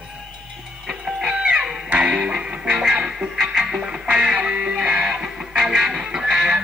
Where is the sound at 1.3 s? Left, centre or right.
Right.